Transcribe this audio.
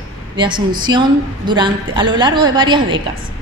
de Asunción a lo largo de varias décadas.